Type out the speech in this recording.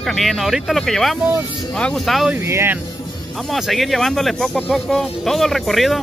Camino. Ahorita lo que llevamos nos ha gustado y bien. Vamos a seguir llevándoles poco a poco todo el recorrido.